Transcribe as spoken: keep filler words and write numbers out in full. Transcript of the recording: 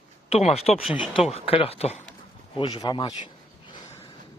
Tu masz to przynieś, to, to. Kuźwa mać.